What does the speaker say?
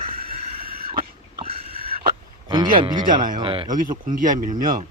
공기가 밀잖아요. 네. 여기서 공기가 밀면.